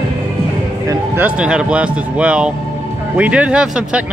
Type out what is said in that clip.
And Dustin had a blast as well. We did have some technical.